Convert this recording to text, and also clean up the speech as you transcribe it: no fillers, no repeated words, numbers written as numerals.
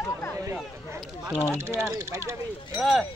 আসসালামু আলাইকুম।